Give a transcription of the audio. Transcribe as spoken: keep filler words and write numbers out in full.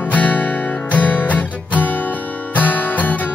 (no speech)